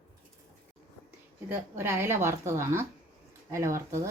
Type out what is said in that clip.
ഇത് ഒരു അയല വറുത്തതാണ്. അയല വറുത്തത്.